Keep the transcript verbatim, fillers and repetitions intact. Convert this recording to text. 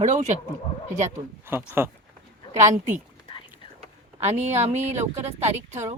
घडवू शकतील ह्याच्यातून हा हा क्रांती. आणि आम्ही लवकरच तारीख ठरवू.